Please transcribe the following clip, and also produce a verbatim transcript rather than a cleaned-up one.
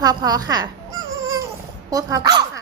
เพราะๆค่ะ พูดเพราะๆค่ะ